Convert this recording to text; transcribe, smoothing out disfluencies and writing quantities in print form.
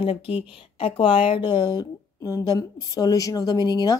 मतलब कि acquired the solution of the meaning in a।